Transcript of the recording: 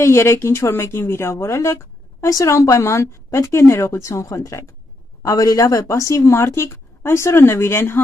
Երեկ ինչ-որ մեկին վիրավորել եք, այսօր անպայման պետք է ներողություն խնդրեք։ Ավելի լավ է պասիվ մարդիկ այսօրը նվիրեն։